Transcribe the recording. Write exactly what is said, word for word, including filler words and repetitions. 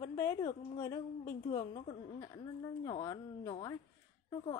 Vẫn bế được, người nó bình thường, nó còn nó, nó nhỏ nhỏ ấy. Nó có.